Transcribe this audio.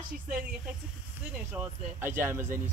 شیش دیگه خیلی کوتوسه نشاسته. اگر مزنی.